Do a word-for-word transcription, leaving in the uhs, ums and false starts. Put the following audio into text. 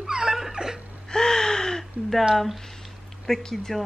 Да, такие дела.